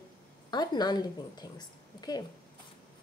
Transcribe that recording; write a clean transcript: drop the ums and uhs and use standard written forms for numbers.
are non-living things. Okay.